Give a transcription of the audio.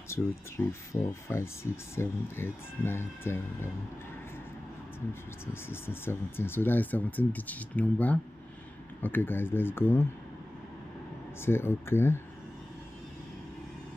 2, 3, 4, 5, 6, 7, 8, 9, 10, 11, 13, 15, 16, 17. So that is 17 digit number. Okay guys, let's go. Say okay.